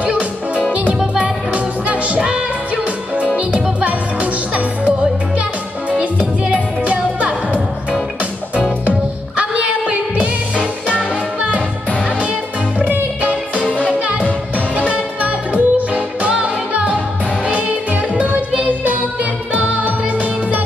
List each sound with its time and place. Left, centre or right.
0.0 s music: right
6.1 s music: right
10.2 s music: right
13.7 s music: right
18.1 s music: right